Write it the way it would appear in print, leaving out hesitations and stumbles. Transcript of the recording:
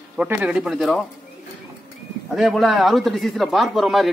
Rotator ready பண்ணி தரோம். அதே போல் 68 சிசியில் பார் போகிற மாதிரி.